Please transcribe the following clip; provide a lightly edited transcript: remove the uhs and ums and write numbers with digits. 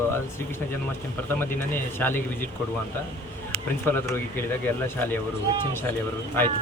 ಶ್ರೀಕೃಷ್ಣ ಜನ್ಮಾಷ್ಟಮಿ ಪ್ರಥಮ ದಿನವೇ ಶಾಲೆಗೆ ವಿಸಿಟ್ ಕೊಡುವ ಅಂತ ಪ್ರಿನ್ಸಿಪಾಲ್ ಹತ್ರ ಹೋಗಿ ಕೇಳಿದಾಗ ಎಲ್ಲ ಶಾಲೆಯವರು, ಹೆಚ್ಚಿನ ಶಾಲೆಯವರು ಆಯಿತು.